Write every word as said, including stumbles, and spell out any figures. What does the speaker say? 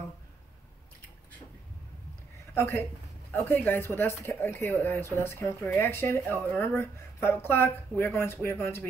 Okay, okay, guys. Well, that's the okay, guys. Well, that's the chemical reaction. Oh, remember, five o'clock. We are going to we are going to be.